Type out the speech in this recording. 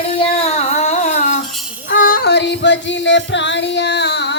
આ હરી ભજીલે પ્રાણિયા.